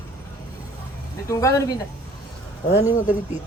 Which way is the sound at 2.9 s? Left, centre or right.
Left.